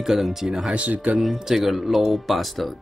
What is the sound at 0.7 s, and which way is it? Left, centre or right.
Speech, right.